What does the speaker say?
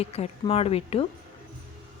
Cut ಮಾಡಿಬಿಟ್ಟು.